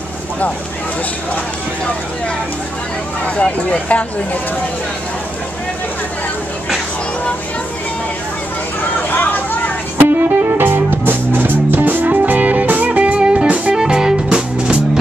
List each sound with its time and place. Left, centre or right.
3.3 s speech: left
9.1 s a sound: left
9.9 s music: right
13.7 s music: centre